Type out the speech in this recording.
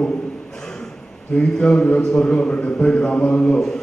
జగిత్యాల నియోజకవర్గంలో ఒక 70 గ్రామాలలో.